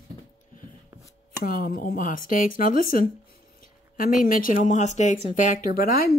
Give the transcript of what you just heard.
From Omaha Steaks. Now listen, I may mention Omaha Steaks and Factor, but I'm